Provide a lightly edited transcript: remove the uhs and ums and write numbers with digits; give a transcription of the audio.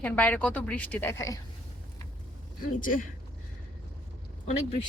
এখানে বাইরে কত বৃষ্টি দেখায়, নিচে অনেক বৃষ্টি।